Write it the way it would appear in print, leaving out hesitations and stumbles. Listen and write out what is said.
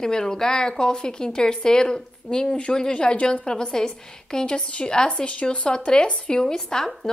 Primeiro lugar, qual fica em terceiro. Em julho já adianto para vocês que a gente assistiu só 3 filmes, tá?